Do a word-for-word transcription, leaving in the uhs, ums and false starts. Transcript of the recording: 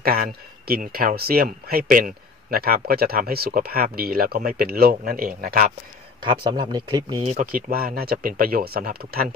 การกินแคลเซียมให้เป็นนะครับก็จะทำให้สุขภาพดีแล้วก็ไม่เป็นโรคนั่นเองนะครับครับสำหรับในคลิปนี้ก็คิดว่าน่าจะเป็นประโยชน์สำหรับทุกท่าน